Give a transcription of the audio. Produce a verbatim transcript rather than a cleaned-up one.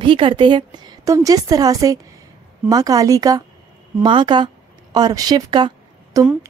भी करते हैं। तुम जिस तरह से माँ काली का, माँ का और शिव का तुम।